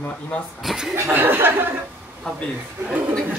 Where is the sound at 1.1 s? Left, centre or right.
Right.